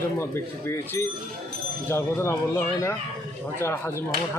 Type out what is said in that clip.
ব্যক্তি পেয়েছি, যার কথা না বললে হয় না, হচ্ছে হাজী মোহাম্মদ।